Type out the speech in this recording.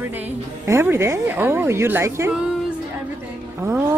Every day. Every day? Oh, you like it? Shampoos, everything. Oh.